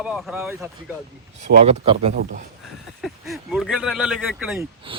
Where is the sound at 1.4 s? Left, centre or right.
Right.